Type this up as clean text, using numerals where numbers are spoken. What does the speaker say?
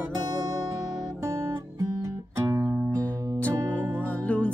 Thua luôn.